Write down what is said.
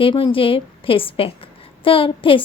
ते म्हणजे फेसपॅक. तर फेस.